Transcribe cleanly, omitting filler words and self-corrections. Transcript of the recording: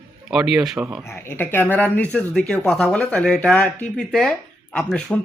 Audio সহ। হ্যাঁ, এটা ক্যামেরার নিচে যদি কেউ কথা বলে তাহলে এটা টিভিতে আপনি শুনতে।